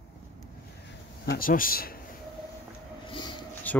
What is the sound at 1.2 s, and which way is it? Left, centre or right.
Speech, left.